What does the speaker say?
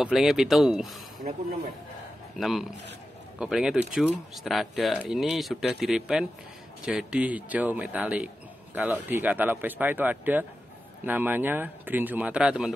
Koplingnya 7. Aku 6 ya? 6. Koplingnya 7, Strada. Ini sudah di-repaint jadi hijau metalik. Kalau di katalog Vespa itu ada namanya Green Sumatera, teman-teman.